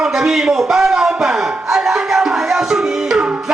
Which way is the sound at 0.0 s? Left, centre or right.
Centre.